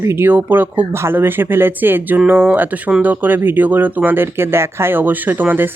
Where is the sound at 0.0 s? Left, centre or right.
Right.